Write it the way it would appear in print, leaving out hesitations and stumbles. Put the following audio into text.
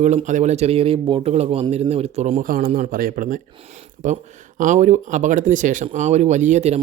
അതേപോലെ ചെറിയ ചെറിയ ബോട്ടുകളൊക്കെ വന്നിരുന്ന ഒരു തുറമുഖമാണെന്നാണ് പറയപ്പെടുന്നത്. അപ്പോൾ ആ ഒരു അപകടത്തിന് ശേഷം ആ ഒരു വലിയ.